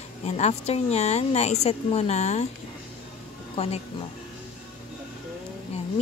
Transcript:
And after nyan, na-set mo na, connect mo. Yan.